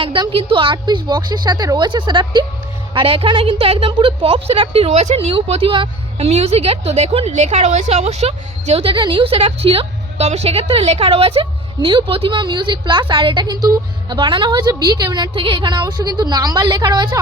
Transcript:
একদম কিন্তু 8 পিস বক্সের সাথে রয়েছে সেটআপটি। আর এখানে কিন্তু একদম পুরো পপ সেটআপটি রয়েছে নিউ প্রতিমা মিউজিকের। তো দেখুন লেখা রয়েছে, অবশ্য যেহেতু এটা নিউ সেটআপ ছিল তবে সেক্ষেত্রে লেখা রয়েছে নিউ প্রতিমা মিউজিক প্লাস। আর এটা কিন্তু বানানো হয়েছে বি ক্যাবিনেট থেকে। এখানে অবশ্য কিন্তু নাম্বার লেখা রয়েছে।